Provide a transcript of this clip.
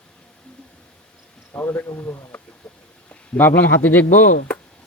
ভাবলাম হাতি দেখবো।